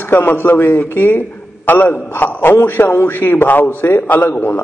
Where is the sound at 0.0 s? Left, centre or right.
Left.